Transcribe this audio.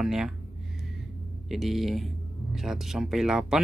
ya. Jadi 1 sampai 8.